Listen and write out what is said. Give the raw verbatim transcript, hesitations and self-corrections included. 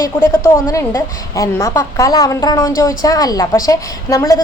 കൂടെയൊക്കെ തോന്നുന്നുണ്ട്. എന്നാൽ പക്കാ ലാവൻഡർ ആണോ എന്ന് ചോദിച്ചാൽ അല്ല. പക്ഷേ നമ്മളിത്.